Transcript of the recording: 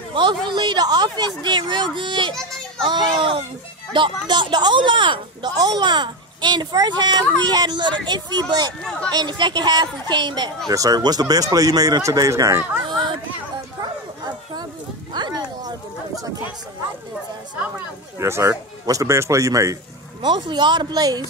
Mostly the offense did real good. The O-line. In the first half, we had a little iffy, but in the second half, we came back. Yes, sir. What's the best play you made in today's game? I did a lot of good plays. I can't say that. Yes, sir. What's the best play you made? Mostly all the plays.